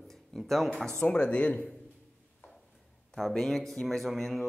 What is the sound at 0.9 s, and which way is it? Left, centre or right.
Speech, centre.